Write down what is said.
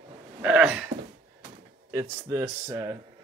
It's this.